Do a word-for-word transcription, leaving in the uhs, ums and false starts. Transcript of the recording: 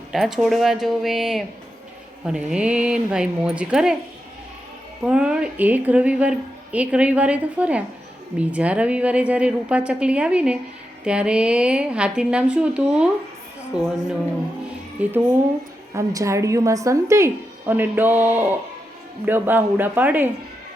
મોટા છોડવા જોવે અને એને ભાઈ મોજ કરે. પણ એક રવિવાર એક રવિવારે તો ફર્યા, બીજા રવિવારે જ્યારે રૂપા ચકલી આવીને ત્યારે હાથીનું નામ શું હતું? સોનું. એ તો આમ ઝાડીઓમાં સંતાઈ અને ડ ડબા હુડા પાડે.